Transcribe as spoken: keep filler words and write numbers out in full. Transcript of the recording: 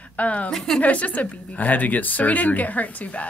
Um, no, it's just a B B gun. I had to get surgery. So we didn't get hurt too bad.